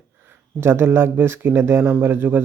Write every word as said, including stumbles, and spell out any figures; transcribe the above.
যাদের লাগবে স্ক্রিনে দেওয়া নাম্বারে যোগাযোগ।